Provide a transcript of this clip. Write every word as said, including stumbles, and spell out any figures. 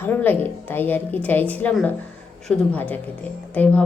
ভালো লাগে, তাই আর কি চাইছিলাম না শুধু ভাজা খেতে, তাই ভাব।